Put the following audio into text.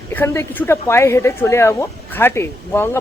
এখান থেকে কিছুটা পায়ে হেঁটে চলে যাবো ঘাটে, গঙ্গা।